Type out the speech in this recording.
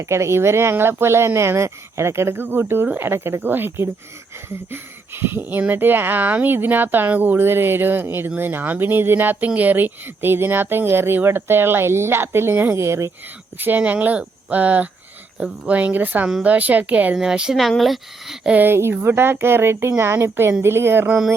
ഇവർ ഞങ്ങളെപ്പോലെ തന്നെയാണ്, ഇടയ്ക്കിടയ്ക്ക് കൂട്ടുകൂടും, ഇടയ്ക്കിടയ്ക്ക് വഴക്കിടും. എന്നിട്ട് ആമി ഇതിനകത്താണ് കൂടുതൽ പേരും ഇരുന്നത്. ഞാൻ പിന്നെ ഇതിനകത്തും കയറി, ഇതിനകത്തും കയറി, ഇവിടുത്തെയുള്ള എല്ലാത്തിലും ഞാൻ കയറി. പക്ഷേ ഞങ്ങൾ ഭയങ്കര സന്തോഷമൊക്കെ ആയിരുന്നു. പക്ഷെ ഞങ്ങൾ ഇവിടെ കയറിയിട്ട് ഞാനിപ്പോൾ എന്തിൽ കയറണമെന്ന്.